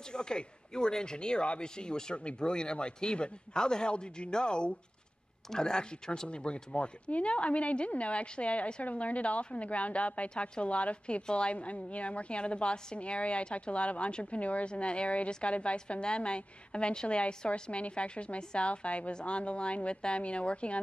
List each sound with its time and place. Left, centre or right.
0.1 s a woman's voice: left
7.1 s a woman's voice: left
10.3 s speech: left
10.6 s a woman's voice: left
14.7 s a woman's voice: left
17.5 s a woman's voice: left